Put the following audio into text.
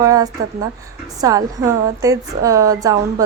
असतात ना साल, तेच जाऊन.